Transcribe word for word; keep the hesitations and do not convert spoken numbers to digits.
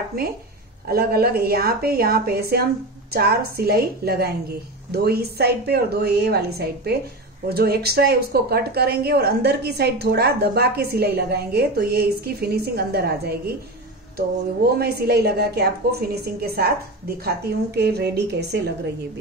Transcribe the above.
में अलग अलग यहाँ पे यहाँ पे ऐसे हम चार सिलाई लगाएंगे, दो इस साइड पे और दो ये वाली साइड पे, और जो एक्स्ट्रा है उसको कट करेंगे और अंदर की साइड थोड़ा दबा के सिलाई लगाएंगे तो ये इसकी फिनिशिंग अंदर आ जाएगी। तो वो मैं सिलाई लगा के आपको फिनिशिंग के साथ दिखाती हूँ कि रेडी कैसे लग रही है।